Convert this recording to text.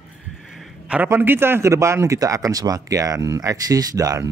Harapan kita ke depan kita akan semakin eksis dan